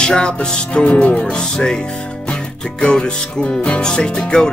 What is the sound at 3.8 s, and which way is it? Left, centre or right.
Music, centre.